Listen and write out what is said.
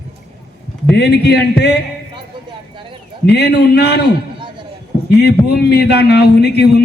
దేనికి అంటే నేను ఉన్నాను, ఈ భూమి మీద నా ఉనికి ఉంది.